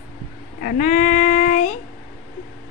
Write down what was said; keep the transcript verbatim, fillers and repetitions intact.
អូនណាយ។